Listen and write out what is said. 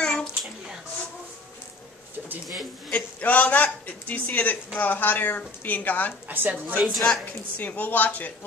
Did it? Well, not. Do you see it? The hot air being gone? I said later. So it's not consumed. We'll watch it.